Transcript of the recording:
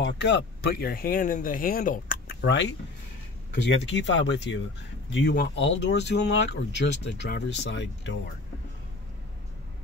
Walk up, put your hand in the handle, right? Because you have the key fob with you. Do you want all doors to unlock or just the driver's side door?